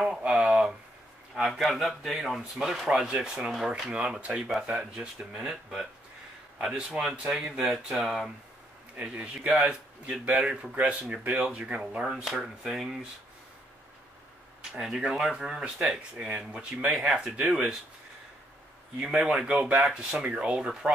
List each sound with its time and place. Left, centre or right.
0.2 s a sound: centre
1.3 s speech: centre
3.9 s speech: right; by 8.3 s centre
8.9 s speech: right
9.6 s speech: centre
12.2 s speech: centre
14.7 s speech: centre
18.9 s speech: centre